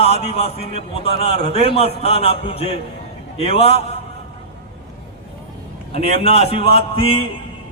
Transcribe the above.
આદિવાસીને પોતાના હૃદયમાં સ્થાન આપ્યું છે એવા અને એમના આશીર્વાદથી.